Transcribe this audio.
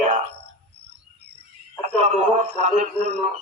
একটা মহৎ কাজের জন্য।